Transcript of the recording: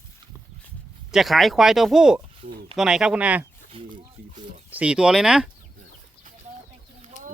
จะขายควายตัวผู้ ตัวไหนครับคุณอา นี่สี่ตัว สี่ตัวเลยนะ